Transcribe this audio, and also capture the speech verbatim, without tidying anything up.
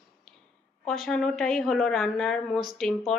কষানোটাই হলো রান্নার most important.